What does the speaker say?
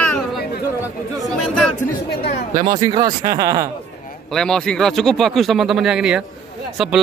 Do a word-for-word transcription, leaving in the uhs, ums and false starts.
Simental, jenis simental. Lemosin cross. Lemosin cross cukup bagus teman-teman yang ini ya.